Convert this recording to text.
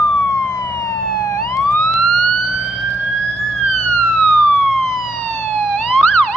(no speech)